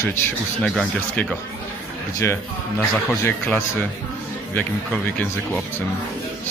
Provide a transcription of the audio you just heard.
Uczyć ustnego angielskiego, gdzie na zachodzie klasy w jakimkolwiek języku obcym.